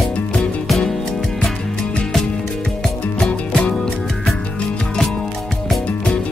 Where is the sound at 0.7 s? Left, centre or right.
Centre.